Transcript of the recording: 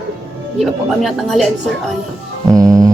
Hindi pa po kami natanghalian, sir. Ay.